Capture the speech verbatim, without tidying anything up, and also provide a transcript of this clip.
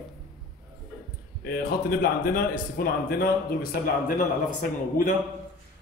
خط النبله عندنا، السيفون عندنا، درج السبله عندنا، العلافه الصاج موجودة.